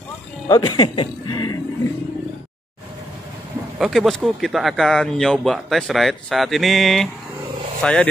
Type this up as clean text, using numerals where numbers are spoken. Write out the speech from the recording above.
Oke. Oke bosku, kita akan nyoba test ride. Saat ini saya di